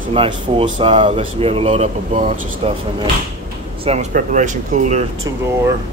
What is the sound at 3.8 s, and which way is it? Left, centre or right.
Speech, right.